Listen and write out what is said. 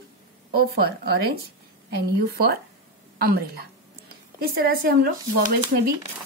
O for orange and U for umbrella. इस तरह से हम लोग वॉवेल्स में भी।